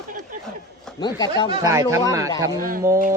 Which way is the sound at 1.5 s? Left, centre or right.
Centre.